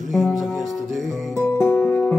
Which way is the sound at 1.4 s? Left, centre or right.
Left.